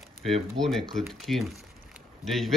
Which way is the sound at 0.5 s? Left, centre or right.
Centre.